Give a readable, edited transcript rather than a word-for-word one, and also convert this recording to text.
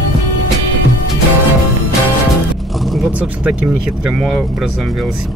Вот, собственно, таким нехитрым образом велосипед.